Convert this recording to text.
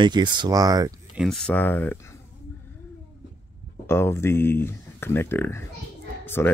Make it slide inside of the connector. So that.